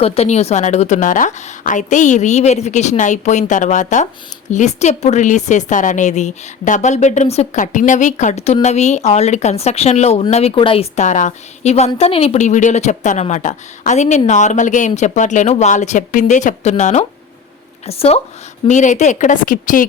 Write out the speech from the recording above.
కొత్త న్యూస్ అని అడుగుతున్నారా? అయితే ఈ రీవెరిఫికేషన్ అయిపోయిన తర్వాత లిస్ట్ ఎప్పుడు రిలీజ్ చేస్తారనేది, డబల్ బెడ్రూమ్స్ కట్టినవి, కడుతున్నవి, ఆల్రెడీ కన్స్ట్రక్షన్లో ఉన్నవి కూడా ఇస్తారా, ఇవంతా నేను ఇప్పుడు ఈ వీడియోలో చెప్తానన్నమాట. అది నేను నార్మల్గా ఏం చెప్పట్లేను, వాళ్ళు చెప్పిందే చెప్తున్నాను. సో మీరైతే ఎక్కడ స్కిప్.